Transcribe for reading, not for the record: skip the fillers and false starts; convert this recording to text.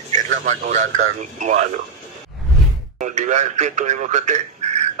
એટલા માટે હું રાજકારણમાં આવ્યો. હું ડીવાયએસપી હતો એ વખતે.